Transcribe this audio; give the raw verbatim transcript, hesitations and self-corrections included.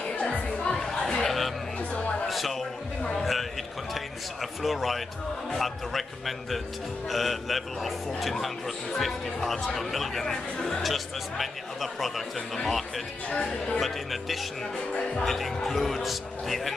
Um, so uh, it contains a fluoride at the recommended uh, level of fourteen hundred fifty parts per million, just as many other products in the market. But in addition, it includes the